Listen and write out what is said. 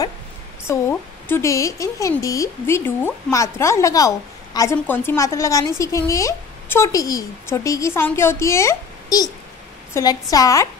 So today in Hindi we do मात्रा लगाओ। आज हम कौन सी मात्रा लगाने सीखेंगे? छोटी ई। छोटी ई की साउंड क्या होती है? ई। So let's start.